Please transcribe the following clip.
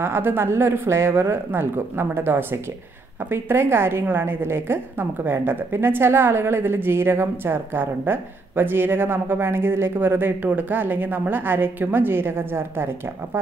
അത് നല്ലൊരു ഫ്ലേവർ നൽകും നമ്മുടെ ദോശയ്ക്ക്. അപ്പോൾ ഇത്രയും കാര്യങ്ങളാണ് ഇതിലേക്ക് നമുക്ക് വേണ്ടത്. പിന്നെ ചില ആളുകൾ ഇതിൽ ജീരകം ചേർക്കാറുണ്ട്. അപ്പോൾ ജീരകം നമുക്ക് വേണമെങ്കിൽ ഇതിലേക്ക് വെറുതെ ഇട്ട് കൊടുക്കാം, അല്ലെങ്കിൽ നമ്മൾ അരയ്ക്കുമ്പോൾ ജീരകം ചേർത്ത് അരയ്ക്കാം. അപ്പോൾ